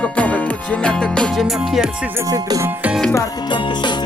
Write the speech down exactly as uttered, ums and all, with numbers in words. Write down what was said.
Hopowe, podziemia, te podziemia, pierwszy zeszyt, drugi, czwarty, piąty, szósty.